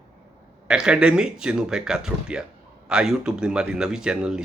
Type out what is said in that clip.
Academy Chinubhai Kathrotiya, આ યુટ્યુબની મારી નવી ચેનલની.